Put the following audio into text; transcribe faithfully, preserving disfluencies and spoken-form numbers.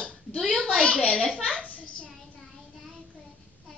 Do you like the elephants?